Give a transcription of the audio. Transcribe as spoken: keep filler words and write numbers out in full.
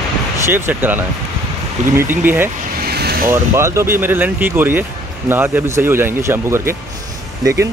Shape set कराना है क्योंकि मीटिंग भी है। और बाल तो अभी मेरे लेंथ ठीक हो रही है, नहा के अभी सही हो जाएंगे शैम्पू करके, लेकिन।